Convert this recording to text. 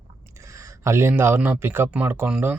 ಅಲ್ಲಿಂದ ಅವ್ರನ್ನ ಪಿಕಪ್ ಮಾಡಿಕೊಂಡು.